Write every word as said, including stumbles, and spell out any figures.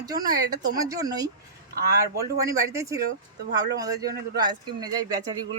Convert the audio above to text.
জন্য, এটা তোমার জন্যই। আর বল্টু বানি বাড়িতে ছিল, তো ভাবলাম ওদের জন্য দুটো আইসক্রিম নিয়ে যাই, বেচারিগুলো।